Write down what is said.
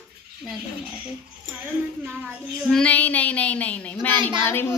मैं तो मार रही। नहीं नहीं नहीं नहीं नहीं, मैं नहीं मार रही।